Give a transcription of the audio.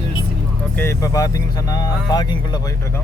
Okay, இப்போ பார்த்தீங்கன்னு சொன்னால் பார்க்கிங்குள்ளே போயிட்டுருக்கோம்.